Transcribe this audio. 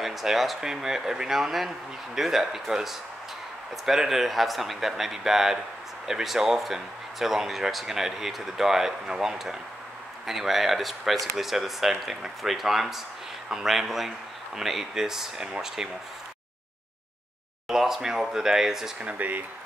Having, say, ice cream every now and then, you can do that because it's better to have something that may be bad every so often, so long as you're actually going to adhere to the diet in the long term. Anyway, I just basically said the same thing like 3 times. I'm rambling. I'm going to eat this and watch Teen Wolf. The last meal of the day is just going to be